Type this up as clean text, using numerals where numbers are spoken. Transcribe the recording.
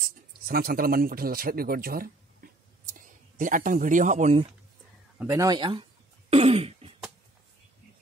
ᱥᱟᱱᱟᱢ ᱥᱟᱱᱛᱟᱲ ᱢᱟᱹᱱᱢᱤ ᱠᱚᱴᱷᱮᱱ ᱞᱟᱥᱟᱲᱦᱮᱫ ᱜᱮ ᱜᱚᱰ ᱡᱚᱦᱟᱨ᱾ ᱛᱮᱦᱮᱧ ᱟᱨ ᱢᱤᱫᱴᱟᱝ ᱵᱷᱤᱰᱤᱭᱳ ᱦᱟᱸᱜ ᱵᱚᱱ ᱵᱮᱱᱟᱣᱮᱫᱼᱟ᱾